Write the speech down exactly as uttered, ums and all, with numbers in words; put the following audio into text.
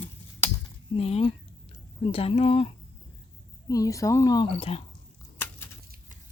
แหนง คุณจ้าหนอ มีอยู่สองหนอคุณจ้า